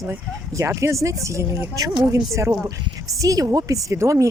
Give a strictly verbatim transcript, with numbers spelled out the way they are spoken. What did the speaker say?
Як він знецінює, чому він це робить, всі його підсвідомі.